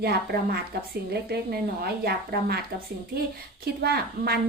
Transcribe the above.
อย่าประมาทกับสิ่งเล็กๆน้อยๆอย่าประมาทกับสิ่งที่คิดว่ามัน